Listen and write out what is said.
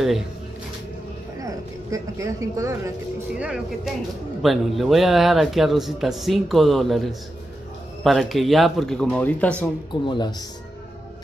Bueno, queda $5, sí da lo que tengo. Bueno, le voy a dejar aquí a Rosita $5 para que ya, porque como ahorita son como las